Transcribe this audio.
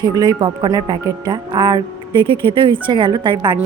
সেগুলো এই পপকর্নের প্যাকেটটা। আর দেখে খেতেও ইচ্ছে গেল, তাই বানিয়ে।